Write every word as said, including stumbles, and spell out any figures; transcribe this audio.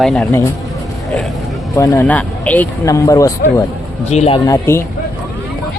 येणार नाही, पण ना एक नंबर वस्तू आहे जी लागणार ती.